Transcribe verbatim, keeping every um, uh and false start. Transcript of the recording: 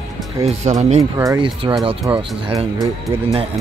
Because uh, my main priority is to ride El Toro since I haven't ridden that in